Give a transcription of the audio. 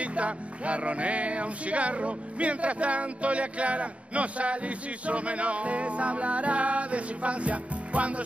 Garronea un cigarro, mientras tanto le aclara, no salís si sos menor. Les hablará de su infancia cuando